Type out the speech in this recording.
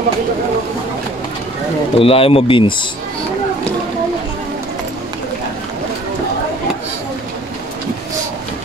Ulayan mo beans.